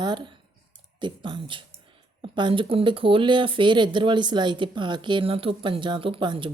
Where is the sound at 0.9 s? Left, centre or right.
Centre.